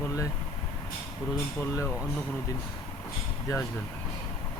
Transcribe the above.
পড়লে অন্য কোনো দিন দিয়ে আসবেন।